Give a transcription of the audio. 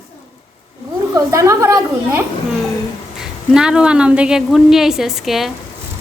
গুড় কল দানা ভরা গুড়। হ্যাঁ। নাড়ু বানাম দেখে গুড় নিয়ে আইছে আজকে।